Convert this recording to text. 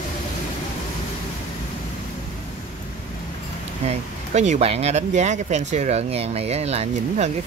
Có nhiều bạn đánh giá cái fan CR1000 này là nhỉnh hơn cái.